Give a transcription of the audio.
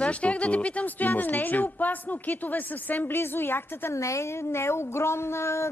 Това щях да те питам, Стояне, не е ли опасно, китове съвсем близо, яхтата не е огромна?